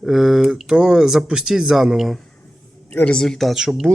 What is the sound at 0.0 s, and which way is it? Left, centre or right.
Speech, centre.